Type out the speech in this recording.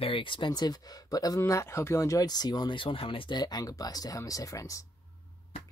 Very expensive. But other than that, hope you all enjoyed. See you all next one. Have a nice day, and goodbye. Stay home and stay friends.